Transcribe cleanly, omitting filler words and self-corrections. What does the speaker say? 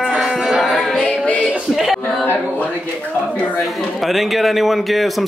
I don't want to get copyrighted. I didn't get anyone gifts. I'm